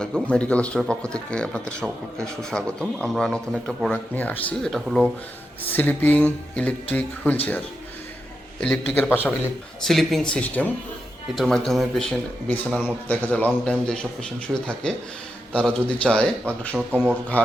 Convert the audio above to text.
আলাইকুম। মেডিকেল স্টোরের পক্ষ থেকে আপনাদের সকলকে সুস্বাগতম। আমরা নতুন একটা প্রোডাক্ট নিয়ে আসছি, এটা হলো sleeping electric wheel chair. ইলেকট্রিকের পাশাপাশি স্লিপিং সিস্টেম। এটার মাধ্যমে পেশেন্ট বিছানার মধ্যে দেখা যায় লং টাইম যেসব পেশেন্ট শুয়ে থাকে, তারা যদি চায় অনেক সময় কোমর ঘাড়।